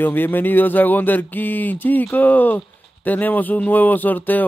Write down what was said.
Bienvenidos a Wonder King, chicos. Tenemos un nuevo sorteo.